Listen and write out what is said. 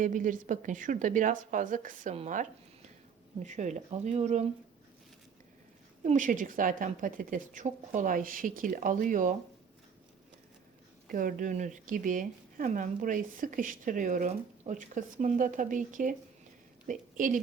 Bakın şurada biraz fazla kısım var. Bunu şöyle alıyorum. Yumuşacık zaten patates, çok kolay şekil alıyor. Gördüğünüz gibi hemen burayı sıkıştırıyorum. Uç kısmında tabii ki ve eli.